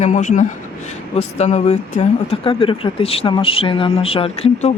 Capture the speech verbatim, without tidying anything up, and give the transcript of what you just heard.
Не можна встановити. Отака бюрократична машина, на жаль. Крім того,